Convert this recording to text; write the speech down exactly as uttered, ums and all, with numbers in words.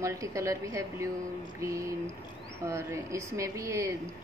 Multi colour भी है, blue, green, और इसमें भी ये।